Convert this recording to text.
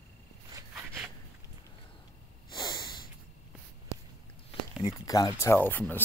And you can kind of tell from his